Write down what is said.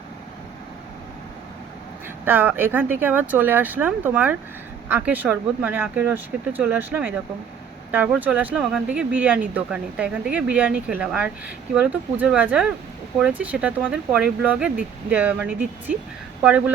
তা এখান থেকে আবার চলে আসলাম তোমার আখের শরবত, মানে আখের রস খেতে চলে আসলাম এরকম। তারপর চলে আসলাম ওখান থেকে বিরিয়ানির দোকানে। তা এখান থেকে বিরিয়ানি খেলাম। আর কি বলতো, পুজোর বাজার করেছি, সেটা তোমাদের পরের ব্লগে মানে দিচ্ছি পরের।